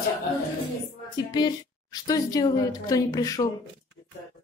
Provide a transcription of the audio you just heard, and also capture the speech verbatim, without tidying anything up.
Теперь что сделает, кто не пришел?